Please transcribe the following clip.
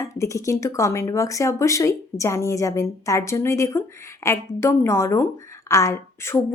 দেখে কিন্তু কমেন্ট বক্সে অবশ্যই জানিয়ে যাবেন। তার জন্যই দেখুন একদম নরম আর সবুজ।